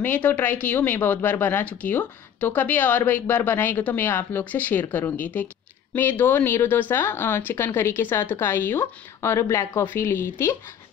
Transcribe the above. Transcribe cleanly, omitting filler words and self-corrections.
मैं तो ट्राई की हूँ, मैं बहुत बार बना चुकी हूँ, तो कभी और एक बार बनाएगी तो मैं आप लोग से शेयर करूँगी। देखिए मैं 2 नीरू डोसा चिकन करी के साथ खाई हूँ और ब्लैक कॉफ़ी ली थी।